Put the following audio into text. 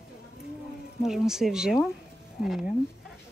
Może bym sobie wzięła? Nie wiem.